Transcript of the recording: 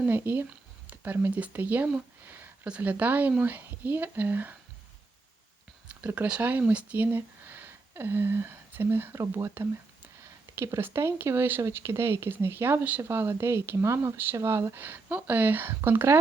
І тепер ми дістаємо, розглядаємо і прикрашаємо стіни цими роботами. Такі простенькі вишивочки, деякі з них я вишивала, деякі мама вишивала. Ну, конкретно.